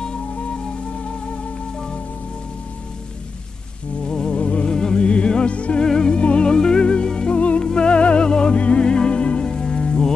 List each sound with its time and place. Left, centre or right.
4.1 s music: left
5.9 s music: left